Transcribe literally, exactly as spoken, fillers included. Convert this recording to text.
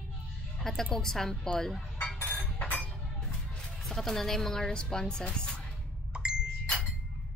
Hatag kog sample. Sa kato na na yung mga responses.